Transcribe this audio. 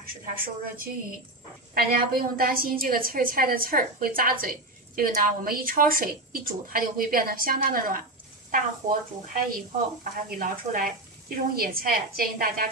使它受热均匀。大家不用担心这个刺儿菜的刺儿会扎嘴，这个呢，我们一焯水一煮，它就会变得相当的软。大火煮开以后，把它给捞出来。这种野菜啊，建议大家。